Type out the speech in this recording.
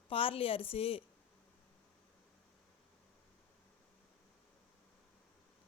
Barley அரிசி.